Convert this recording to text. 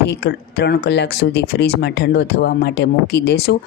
3 કલાક સુધી ફ્રીજમાં ઠંડો થવા માટે મૂકી દેશું.